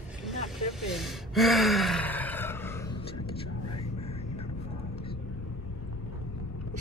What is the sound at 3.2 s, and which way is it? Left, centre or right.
Whispering, left.